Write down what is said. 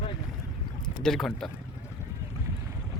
1.5 ঘন্টা।